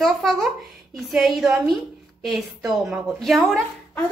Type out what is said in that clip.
Esófago y se ha ido a mi estómago. Y ahora, ¿a